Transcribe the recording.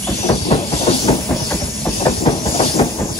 (no speech)